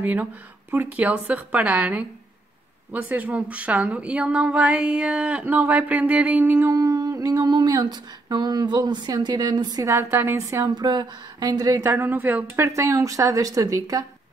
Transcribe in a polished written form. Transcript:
Viram? Porque ele, se repararem, vocês vão puxando e ele não vai prender em nenhum momento. Não vão sentir a necessidade de estarem sempre a endireitar o novelo. Espero que tenham gostado desta dica.